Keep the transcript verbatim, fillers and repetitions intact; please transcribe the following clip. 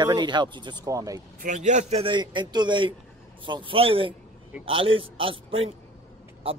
Ever need help, you just call me. From yesterday and today, from Friday, at least I spent.